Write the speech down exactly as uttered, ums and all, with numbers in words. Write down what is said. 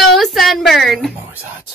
So sunburned. I'm always hot.